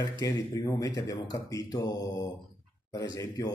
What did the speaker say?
Perché nei primi momenti abbiamo capito, per esempio,